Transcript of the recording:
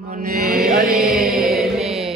Nee, allez, nee.